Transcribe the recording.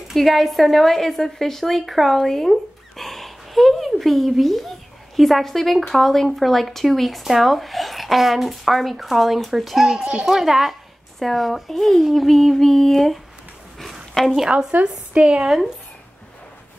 You guys, so Noah is officially crawling. Hey, baby. He's actually been crawling for like 2 weeks now, and Army crawling for 2 weeks before that. So, hey, baby. And he also stands.